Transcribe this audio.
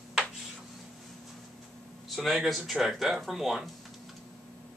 So now you're going to subtract that from 1.